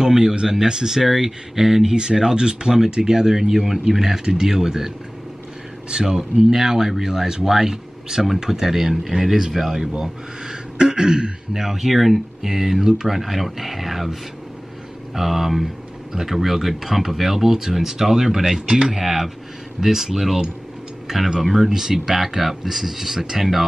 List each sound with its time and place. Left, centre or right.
0.0 s speech: right
11.5 s speech: centre
15.1 s speech: centre
21.5 s speech: centre